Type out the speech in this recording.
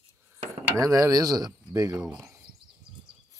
Man, that is a big old.